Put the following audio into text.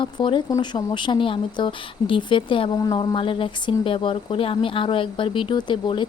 পরে কোনো সমস্যা নেই। আমি তো ডিপেতে এবং নর্মালের রেক্সিন ব্যবহার করি। আমি আরও একবার ভিডিওতে বলে।